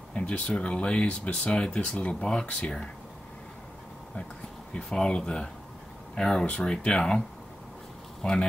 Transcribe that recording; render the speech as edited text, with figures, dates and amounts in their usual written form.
and just sort of lays beside this little box here. Like if you follow the arrows right down, one